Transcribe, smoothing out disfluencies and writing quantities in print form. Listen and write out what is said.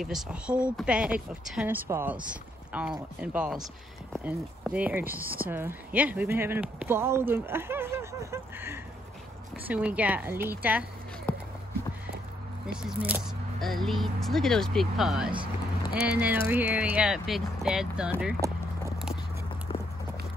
Gave us a whole bag of tennis balls and balls, and they are just, yeah, we've been having a ball with them. So we got Alita. This is Miss Alita. Look at those big paws. And then over here we got Big Bad Thunder.